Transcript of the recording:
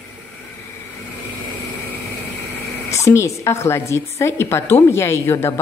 Смесь охладится, и потом я ее добавлю.